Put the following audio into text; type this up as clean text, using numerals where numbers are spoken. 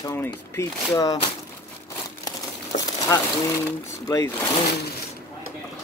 Tony's Pizza, Hot Wings, Blazing Wings.